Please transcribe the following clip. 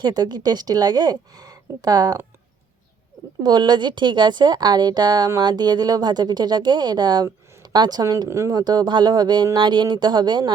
খেতেও কি টেস্টি লাগে। তা বললো যে ঠিক আছে। আর এটা মা দিয়ে দিল ভাজা পিঠেটাকে। এটা 5-6 মিনিট মতো ভালোভাবে নাড়িয়ে নিতে হবে।